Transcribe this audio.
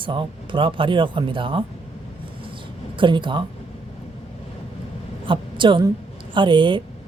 불화발이라고 합니다. 그러니까 앞전 아래에